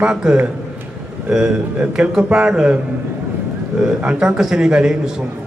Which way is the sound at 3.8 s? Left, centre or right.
Centre.